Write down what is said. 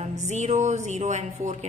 0, 0 and 4 can